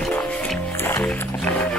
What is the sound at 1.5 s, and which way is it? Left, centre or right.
Wild animals, left.